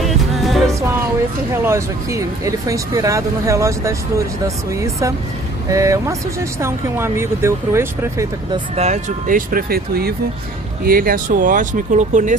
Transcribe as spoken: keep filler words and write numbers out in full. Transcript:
Bom, pessoal, esse relógio aqui, ele foi inspirado no relógio das flores da Suíça. É uma sugestão que um amigo deu para o ex-prefeito aqui da cidade, o ex-prefeito Ivo, e ele achou ótimo e colocou nesse